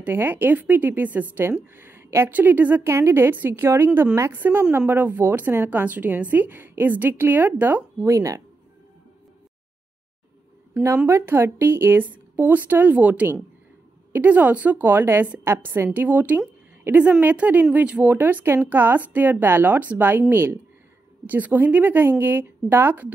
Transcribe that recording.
हैं FPTP system. Actually, it is a candidate securing the maximum number of votes in a constituency is declared the winner. Number 30 is postal voting. It is also called as absentee voting. It is a method in which voters can cast their ballots by mail, जिसको हिंदी में कहेंगे डाक।